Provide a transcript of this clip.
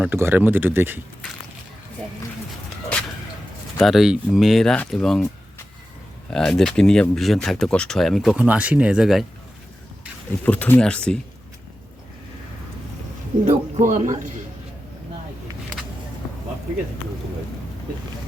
একটু ঘরের মধ্যে একটু দেখি। তার এই মেয়েরা এবং এদেরকে নিয়ে ভীষণ থাকতে কষ্ট হয়। আমি কখনো আসিনি এ জায়গায়, এই প্রথমে আসছি। দুঃখ আমার।